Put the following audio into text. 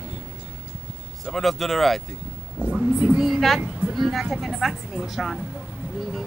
So I just do the right thing. See, me not taking the vaccination, meaning.